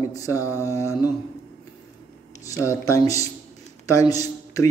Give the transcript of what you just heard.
Sa ano, sa times 3.